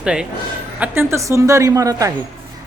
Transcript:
आहे. अत्यंत सुंदर इमारत आहे.